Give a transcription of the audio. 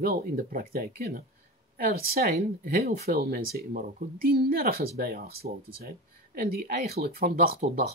Wel in de praktijk kennen. Er zijn heel veel mensen in Marokko die nergens bij aangesloten zijn en die eigenlijk van dag tot dag.